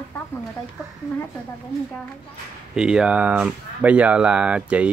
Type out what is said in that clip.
Tóc mà người ta cúp hết, người ta cũng không cho hết tóc. Thì bây giờ là chị.